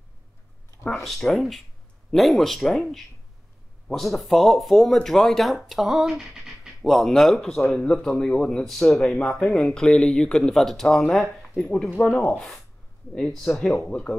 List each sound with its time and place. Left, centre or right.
1.0 s speech: centre
3.9 s speech: centre
13.8 s speech: centre